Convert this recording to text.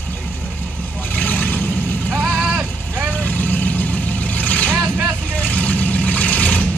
Ah! Driver! Pass, passenger!